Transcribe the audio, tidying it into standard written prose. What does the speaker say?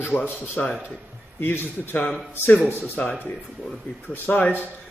Bourgeois society. He uses the term civil society, if we want to be precise.